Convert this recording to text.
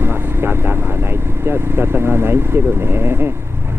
まあ仕方がないっちゃ仕方がないけどね。